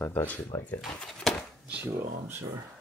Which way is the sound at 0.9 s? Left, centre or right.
Centre.